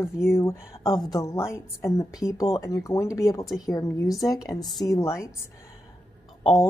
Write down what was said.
View of the lights and the people, and you're going to be able to hear music and see lights all.